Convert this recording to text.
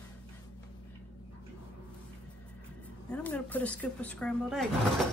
Then I'm going to put a scoop of scrambled egg.